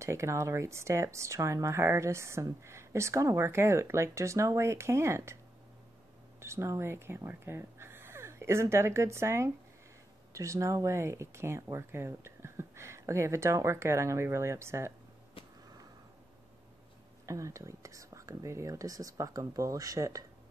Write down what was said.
Taking all the right steps, trying my hardest, and it's going to work out. Like, there's no way it can't. There's no way it can't work out. Isn't that a good saying? There's no way it can't work out. Okay, if it don't work out, I'm going to be really upset. I'm going to delete this fucking video. This is fucking bullshit.